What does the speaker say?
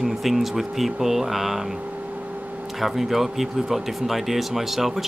Things with people, having a go at people who've got different ideas than myself, which